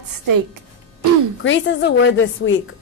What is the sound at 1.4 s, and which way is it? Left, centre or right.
A woman's voice, left.